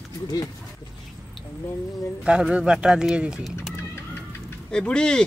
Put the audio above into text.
বুড়ি। হলুদ বাটা দিয়ে দিছি। এ বুড়ি।